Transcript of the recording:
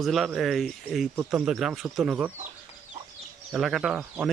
উপজেলার এই প্রত্যন্ত গ্রাম সত্যনগর এলাকাটা অনেক।